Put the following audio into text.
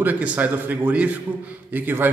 Que sai do frigorífico e que vai